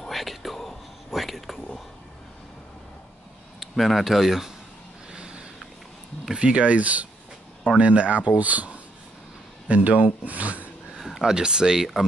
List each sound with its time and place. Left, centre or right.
0.1 s whispering: centre
3.5 s speech: centre
5.1 s a sound: right
6.4 s speech: right
11.0 s a sound: centre
11.2 s speech: centre